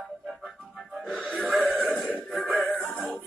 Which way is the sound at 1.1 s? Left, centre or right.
Centre.